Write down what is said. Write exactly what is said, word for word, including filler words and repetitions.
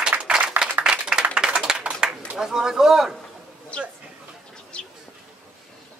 ナイスボール、ナイスボール。